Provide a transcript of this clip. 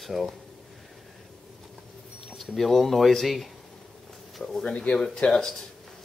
So it's going to be a little noisy, but we're going to give it a test.